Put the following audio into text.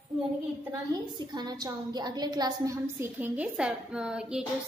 यानी कि इतना ही सिखाना चाहूँगी। अगले क्लास में हम सीखेंगे सर ये जो।